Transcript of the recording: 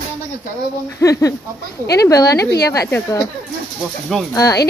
Ini bawaannya piye, Pak Joko? Wah, bingung. Ini.